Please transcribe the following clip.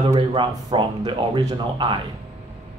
Way round from the original I.